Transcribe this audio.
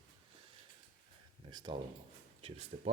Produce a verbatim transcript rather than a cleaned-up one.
Не ставимо через Степа.